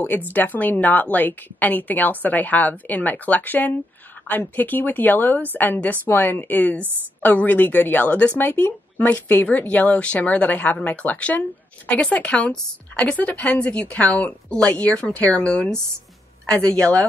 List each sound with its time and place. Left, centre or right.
0.0 s a woman's voice: left